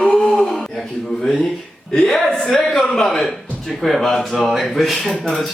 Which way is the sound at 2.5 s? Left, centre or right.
Centre.